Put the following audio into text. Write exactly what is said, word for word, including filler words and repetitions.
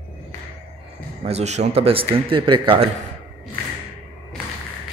Mas o chão tá bastante precário.